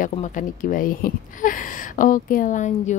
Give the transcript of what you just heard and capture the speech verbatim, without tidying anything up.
Aku makan iki bae. Oke, lanjut.